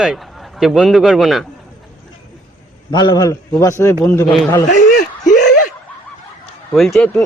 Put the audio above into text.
যে বন্ধু করবো না। ভালো ভালো, বোবার সাথে বন্ধু কর, ভালো। বলছে তুই।